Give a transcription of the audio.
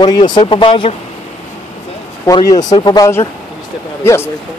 What are you, a supervisor? What are you, a supervisor? Can you step out of the roadway, please?